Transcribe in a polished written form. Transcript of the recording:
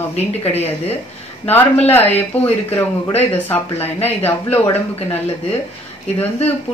அப்படின்ட்டு கிடையாது. நார்மலாக எப்பவும் இருக்கிறவங்க கூட இதை சாப்பிடலாம். ஏன்னா இது அவ்வளோ உடம்புக்கு நல்லது. இது வந்து